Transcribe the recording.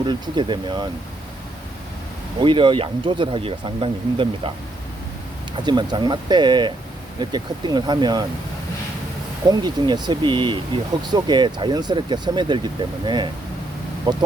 물을 주게 되면 오히려 양 조절하기가 상당히 힘듭니다. 하지만 장마 때 이렇게 커팅을 하면 공기 중에 습이 이 흙 속에 자연스럽게 스며들기 때문에 보통